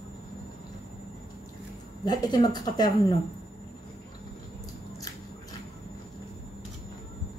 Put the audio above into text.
Lahat ito magkakaterno.